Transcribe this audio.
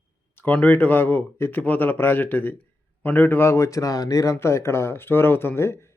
కొండవీటి వాగు ఎత్తిపోతల ప్రాజెక్ట్ ఇది. కొండవీటి వాగు వచ్చిన నీరంతా ఇక్కడ స్టోర్ అవుతుంది.